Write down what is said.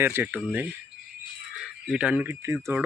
చెట్టు ఉంది. వీటన్నిటికి తోడు.